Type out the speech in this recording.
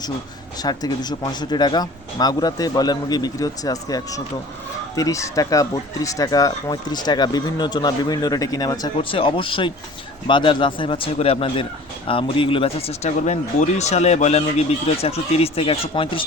260 থেকে 265 টাকা। মাগুরাতে ব্রয়লার মুরগি বিক্রি হচ্ছে আজকে 130 টাকা, 32 টাকা, 35 টাকা, বিভিন্ন জনা বিভিন্ন রেটে কেনা বেচা করছে। অবশ্যই বাজার যাচাই বাছাই করে আপনাদের মুরগিগুলো বেচার চেষ্টা করবেন। বরিশালে ব্রয়লার মুরগি বিক্রি হচ্ছে 130 থেকে 135।